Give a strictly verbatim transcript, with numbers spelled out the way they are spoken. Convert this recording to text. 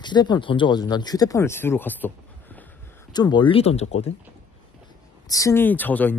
휴대폰을 던져가지고 난 휴대폰을 주우러 갔어. 좀 멀리 던졌거든? 층이 젖어 있는.